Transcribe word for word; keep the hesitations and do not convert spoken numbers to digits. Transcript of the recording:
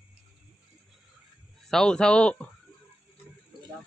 Sau, sau.